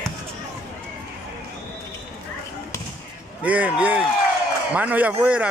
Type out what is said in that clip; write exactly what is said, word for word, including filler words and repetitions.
Bien, bien. Mano ya afuera.